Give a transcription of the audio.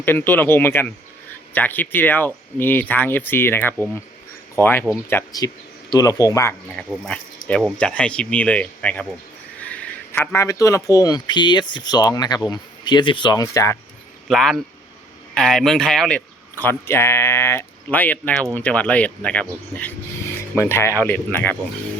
เป็นตู้ลำโพงเหมือนกัน จากคลิปที่แล้วมีทาง FC นะครับผมขอให้ผมจัดคลิปตู้ลำโพงบ้างนะครับผมอ่ะเดี๋ยวผมจัดให้คลิปนี้เลยนะครับผม ถัดมาเป็นตู้ลำโพง PS 12นะครับผม PS 12จากร้าน เมืองไทยเอาเลทขอน ร้อยเอ็ดนะครับผมจังหวัดร้อยเอ็ดนะครับผมเนี่ย เมืองไทยเอาเลทนะครับผม